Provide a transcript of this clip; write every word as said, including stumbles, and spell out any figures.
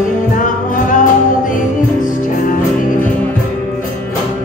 On all this time.